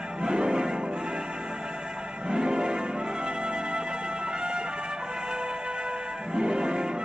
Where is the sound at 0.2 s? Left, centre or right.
Right.